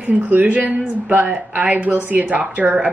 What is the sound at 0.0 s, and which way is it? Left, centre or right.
A woman's voice, right.